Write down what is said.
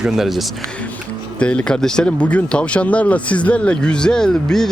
Göndereceğiz. Değerli kardeşlerim, bugün tavşanlarla sizlerle güzel bir